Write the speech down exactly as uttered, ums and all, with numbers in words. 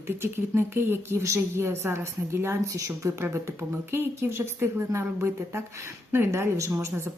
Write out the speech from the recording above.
Ті квітники, які вже є зараз на ділянці, щоб виправити помилки, які вже встигли наробити, так? Ну і далі вже можна.